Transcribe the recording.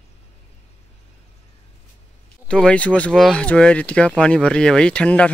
तो भाई सुबह सुबह जो है रितिका पानी भर रही है भाई, ठंडा।